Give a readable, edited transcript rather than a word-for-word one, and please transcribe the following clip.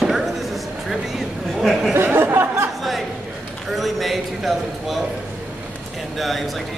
Sure, this is trippy and cool. This is like early May 2012, and he was like, do you